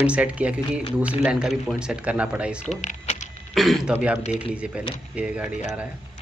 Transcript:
Point set किया क्योंकि दूसरी लाइन का भी पॉइंट सेट करना पड़ा इसको। तो अभी आप देख लीजिए, पहले ये गाड़ी आ रहा है।